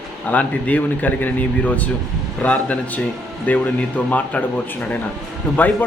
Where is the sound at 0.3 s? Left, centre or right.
Centre.